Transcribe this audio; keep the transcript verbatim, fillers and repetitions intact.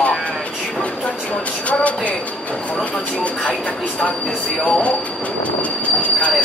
自分たちの力でこの土地を開拓したんですよ。彼。